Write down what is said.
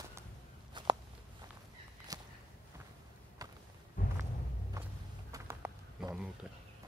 何の音や。